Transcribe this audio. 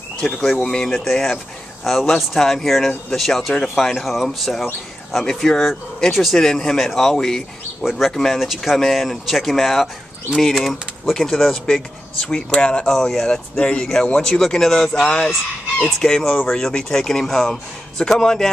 Typically will mean that they have less time here in the shelter to find a home. So if you're interested in him at all, we would recommend that you come in and check him out, meet him, look into those big sweet brown eyes. Oh yeah, there you go. Once you look into those eyes, it's game over. You'll be taking him home. So come on down.